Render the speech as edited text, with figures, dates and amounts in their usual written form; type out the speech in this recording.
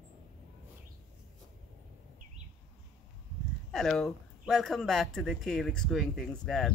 Hello, welcome back to the Calix Growing Things Garden.